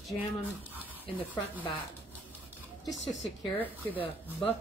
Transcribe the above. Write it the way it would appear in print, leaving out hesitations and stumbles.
Jam them in the front and back, just to secure it to the bucket.